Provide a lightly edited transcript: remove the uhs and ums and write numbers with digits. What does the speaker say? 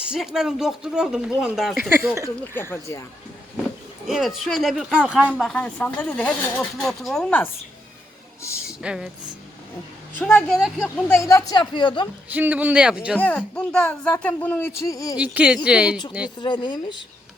Çiçeklerin doktoru oldum bu onda artık doktorluk yapacağım. Evet, şöyle bir kalkayım bakayım sandalyede hep otur otur olmaz. Evet. Şuna gerek yok, bunda ilaç yapıyordum. Şimdi bunu da yapacağız. Evet, bunda zaten bunun içi 2 2,5 litreliymiş.